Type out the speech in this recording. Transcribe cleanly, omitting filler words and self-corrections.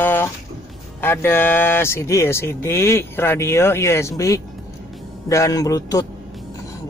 Ada CD ya, CD, radio, USB, dan Bluetooth.